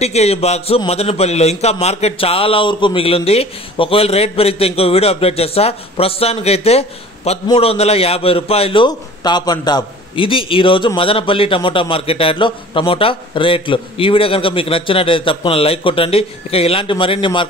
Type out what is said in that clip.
KG box మదనపల్లిలో. ఇంకా market చాలా వరకు మిగిలింది. ఒకవేళ రేట్ పెరిగితే ఇంకో వీడియో అప్డేట్ చేస్తా. ప్రస్తుతానికైతే 1350 రూపాయలు top and top. ఇది ఈరోజు మదనపల్లి టమోటా మార్కెట్ యార్డ్లో టమోటా రేట్లు. ఈ వీడియో కనుక మీకు నచ్చినట్టయితే తప్పకుండా లైక్ కొట్టండి. ఇక ఇలాంటి మరిన్ని మార్కెట్.